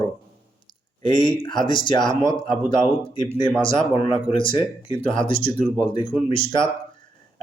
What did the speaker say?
এই হাদিসটি আহমদ, আবু দাউদ, ইবনে মাজাহ বর্ণনা করেছে, কিন্তু হাদিসটি দুর্বল। দেখুন মিশকাত।